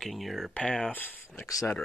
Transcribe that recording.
Your path, etc.